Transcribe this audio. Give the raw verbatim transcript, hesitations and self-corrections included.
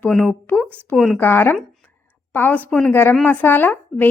Spoon ఉప్పు, spoon కారం, పావు స్పూన్ గరం మసాలా.